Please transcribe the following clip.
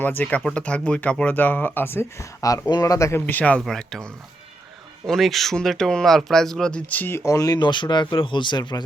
আমার যে কাপড়টা থাকবে ওই কাপড়টা দেওয়া আছে। আর ওড়নাটা দেখেন বিশাল বড় একটা ওড়না, অনেক সুন্দর একটা ওড়না। আর প্রাইসগুলো দিচ্ছি অনলি 900 টাকা করে হোলসেল প্রাইস।